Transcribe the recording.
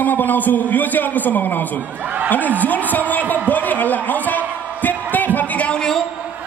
बनाउँछु, यो चाहिँ अर्को समूह बनाउँछु। अनि जुन समूहको बढी हल्ला आउँछ त्यतै फर्की गाउने हो।